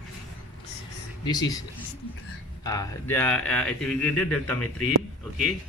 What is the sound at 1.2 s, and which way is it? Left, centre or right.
Speech, centre.